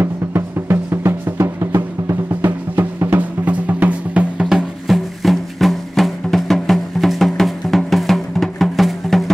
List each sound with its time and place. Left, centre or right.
0.0 s drum: right; by 4.5 s centre
4.5 s music: centre